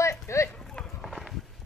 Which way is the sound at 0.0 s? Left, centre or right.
Left.